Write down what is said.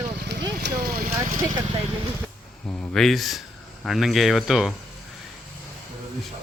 ಹೋಗ್ತೀವಿ. ಸೊ ಇವಾಗಲೇ ಕಟ್ತಾ ಇದ್ದೀನಿ. ಗೈಸ್, ಅಣ್ಣಂಗೆ ಇವತ್ತು.